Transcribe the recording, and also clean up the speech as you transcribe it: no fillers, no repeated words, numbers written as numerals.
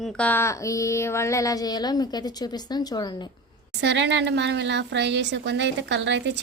ఇంకా ఈ వడలు ఎలా చేయాలో మీకైతే చూపిస్తాను చూడండి. సరేనండి, మనం ఇలా ఫ్రై చేసే కొంది అయితే కలర్ అయితే.